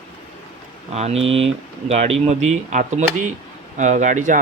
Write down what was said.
आणि गाडीमध्ये आतमध्ये गाडीच्या.